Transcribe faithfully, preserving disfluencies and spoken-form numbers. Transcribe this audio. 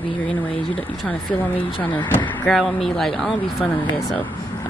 Be here anyways. You you trying to feel on me, you trying to grab on me, like I don't be feeling that. So.